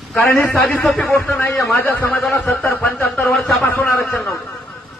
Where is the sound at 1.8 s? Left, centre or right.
Left.